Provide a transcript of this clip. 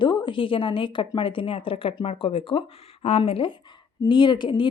ಹೀಗೆ ನಾನು ಹೇಗೆ ಕಟ್ ಮಾಡಿದ್ದೀನಿ ಆ ಥರ ಕಟ್ ಮಾಡ್ಕೋಬೇಕು. ಆಮೇಲೆ ನೀರು.